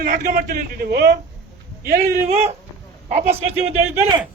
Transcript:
ನಾಟಕ ಮಾಡ್ತೀರಿ ನೀವು? ಏನ್ ಹೇಳಿದ್ರಿ ನೀವು? ವಾಪಸ್ ಕಳ್ಸ್ತೀವಿ ಅಂತ ಹೇಳಿದ್ದಾನೆ.